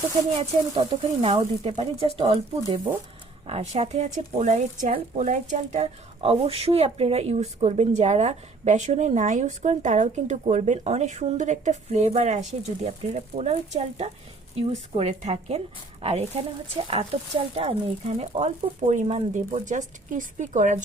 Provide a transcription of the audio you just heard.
যতখানি আছে আমি ততখানি নাও দিতে পারি, জাস্ট অল্প দেব। আর সাথে আছে পোলাইয়ের চাল। পোলাইয়ের চালটা অবশ্যই আপনারা ইউজ করবেন, যারা বেসনে না ইউজ করেন তারাও কিন্তু করবেন। অনেক সুন্দর একটা ফ্লেভার আসে যদি আপনারা পোলাওয়ের চালটা ইউজ করে থাকেন। আর এখানে হচ্ছে আতপ চালটা আমি এখানে অল্প পরিমাণ দেব, জাস্ট ক্রিস্পি করার।